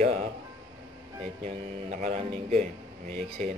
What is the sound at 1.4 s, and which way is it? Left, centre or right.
Speech, right.